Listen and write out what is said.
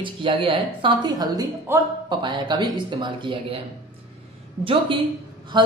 किया गया है, साथ ही हल्दी और पपाया का भी इस्तेमाल किया गया है, जो कि।